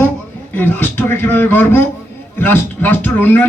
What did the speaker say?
এই রাষ্ট্রকে কীভাবে গড়ব, রাষ্ট্রের উন্নয়ন।